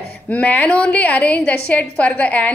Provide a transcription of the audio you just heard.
Man only arrange the shed for the